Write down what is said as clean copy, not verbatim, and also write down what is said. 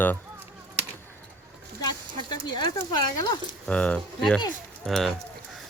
না। যাক, একটা পেয়ারা তো পারা গেল। হ্যাঁ, হ্যাঁ।